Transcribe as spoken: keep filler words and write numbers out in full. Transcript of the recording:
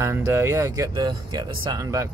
And uh, yeah, get the get the Saturn back.